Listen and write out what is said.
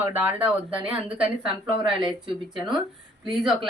డాల్డా వద్దని, అందుకని sunflower oil వేసి చూపించాను. ప్లీజ్ ఒక.